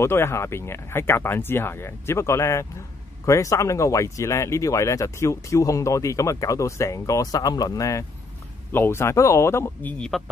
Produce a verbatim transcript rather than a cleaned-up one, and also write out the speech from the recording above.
都喺下邊嘅，喺甲板之下嘅。只不過咧，佢喺三輪個位置咧，呢啲位咧就挑挑空多啲，咁啊搞到成個三輪咧露晒。不過我覺得意義不大。